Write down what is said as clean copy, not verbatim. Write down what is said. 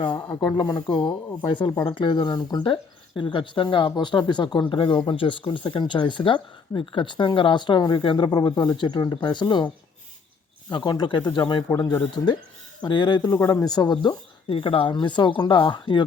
అకౌంట్లో మనకు పైసలు పడట్లేదు అని అనుకుంటే మీరు ఖచ్చితంగా post office account అనేది ఓపెన్ చేసుకుని సెకండ్ చాయిస్గా మీకు ఖచ్చితంగా రాష్ట్ర మరియు కేంద్ర ప్రభుత్వాలు ఇచ్చేటువంటి పైసలు అకౌంట్లోకి అయితే జమ అయిపోవడం జరుగుతుంది. మరి ఏ రైతులు కూడా మిస్ అవ్వద్దు. ఇక్కడ మిస్ అవ్వకుండా ఈ.